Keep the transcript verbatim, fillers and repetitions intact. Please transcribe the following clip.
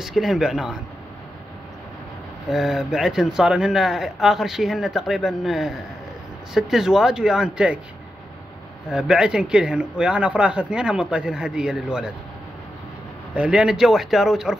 كلهن بعناهن. آه، بعتهن صار هن آخر شيء هن تقريبا آه، ست أزواج وياهن تك. آه، بعتهن كلهن وياهن افراخ اثنين هم انطيتهن هديه للولد، لأن الجو احتاروا. تعرف.